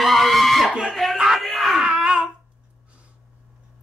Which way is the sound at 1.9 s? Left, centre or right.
Right.